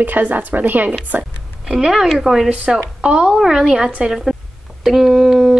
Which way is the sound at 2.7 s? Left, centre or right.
Right.